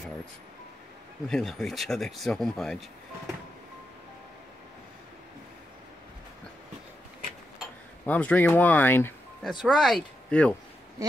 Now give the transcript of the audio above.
Hearts. They love each other so much. Mom's drinking wine. That's right. Ew.